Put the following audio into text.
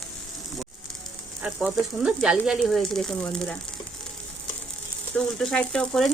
আর কত সুন্দর জালি জালি হয়েছে দেখুন বন্ধুরা। তো উল্টো সাইডটাও করে।